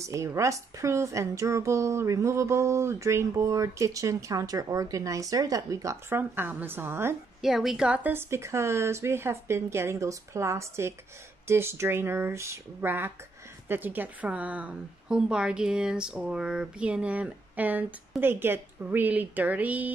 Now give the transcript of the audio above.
A rust-proof and durable removable drainboard kitchen counter organizer that we got from Amazon. Yeah, we got this because we have been getting those plastic dish drainers rack that you get from Home Bargains or B&M, and they get really dirty.